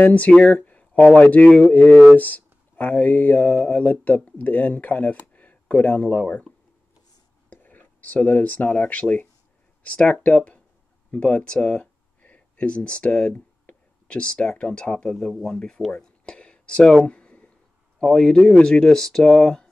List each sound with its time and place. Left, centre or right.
0.0 s speech: left
0.4 s a sound: left
1.1 s speech: left
7.4 s speech: left
15.1 s speech: centre
17.0 s a sound: centre
18.0 s speech: centre